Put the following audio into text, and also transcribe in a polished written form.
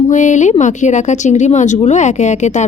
হয়ে এলে মাখিয়ে রাখা চিংড়ি মাছগুলো একে একে তার